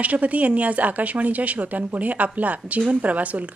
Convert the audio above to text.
राष्ट्रपती यांनी आज आकाशवाणीच्या श्रोत्यांपुढे आपला जीवन प्रवास.